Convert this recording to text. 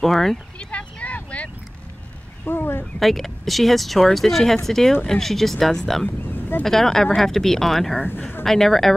Born. Can you pass me that whip? What whip? Like, she has chores that she has to do, and she just does them. Like, I don't ever have to be on her. I never ever.